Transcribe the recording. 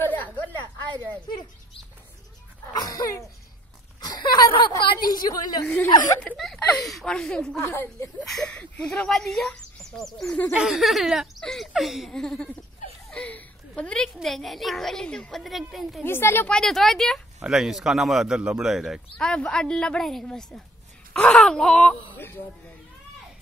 પાડી જો કોણ કૂતરો પાડી જો પદરેક દે ને કોલી તો પદરેક દે. મિસાલો પાડ્યો તોય દે. એટલે હિંચકા નામાં અધર લબડાઈ રાખ. આ લબડાઈ રાખ બસ. હાલો.